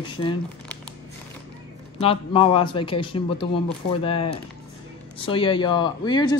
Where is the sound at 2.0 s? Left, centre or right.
Centre.